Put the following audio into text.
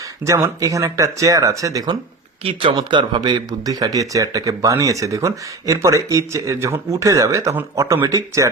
যেমন এখানে একটা চেয়ার আছে, দেখুন কি চমৎকার ভাবে বুদ্ধি খাটিয়ে চেয়ারটাকে বানিয়েছে। দেখুন, এরপরে এই যখন উঠে যাবে তখন অটোমেটিক চেয়ার।